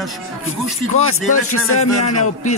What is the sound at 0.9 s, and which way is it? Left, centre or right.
Speech, left.